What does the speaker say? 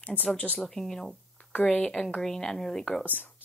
instead of just looking, you know, gray and green and really gross.